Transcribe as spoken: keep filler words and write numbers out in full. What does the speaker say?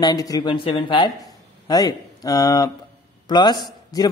ninety three point seven five है plus zero.